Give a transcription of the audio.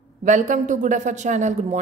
Welcome to Good Effort channel. Good morning.